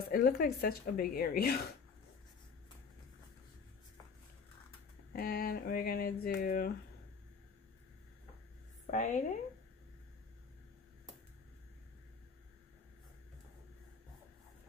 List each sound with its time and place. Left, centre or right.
0.1 s speech: left
5.1 s speech: left
8.9 s speech: left